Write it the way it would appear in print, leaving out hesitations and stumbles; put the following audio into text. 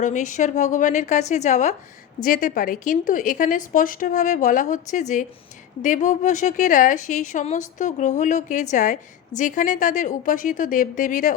পরমেশ্বর ভগবানের কাছে যাওয়া যেতে পারে। কিন্তু এখানে স্পষ্টভাবে বলা হচ্ছে যে দেব উপাসকেরা সেই সমস্ত গ্রহলোকে যায় যেখানে তাদের উপাসিত দেবদেবীরা।